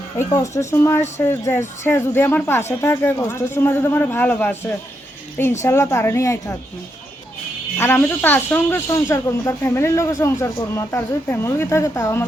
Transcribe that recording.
এই কষ্টের সময় সে যদি আমার পাশে থাকে, কষ্টের সময় যদি আমার ভালোবাসে, তো ইনশাল্লাহ তারা নিয়েই থাকবো। আর আমি তো তার সঙ্গে সংসার করবো, তার ফ্যামিলির লোকের সংসার করবো। তার যদি ফ্যামিলি থাকে তাও আমার।